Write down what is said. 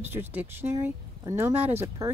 Webster's Dictionary, a nomad is a person.